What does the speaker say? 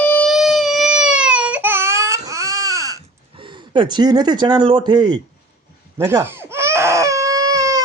એ છી નથી, ચણાનો લોટ હે ઈ. મેઘા.